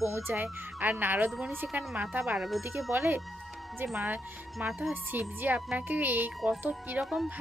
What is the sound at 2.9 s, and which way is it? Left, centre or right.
Speech, right.